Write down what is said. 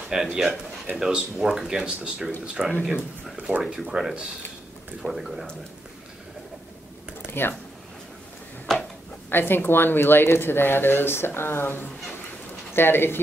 And those work against the student that's trying to get the 42 credits before they go down there. Yeah. I think one related to that is that if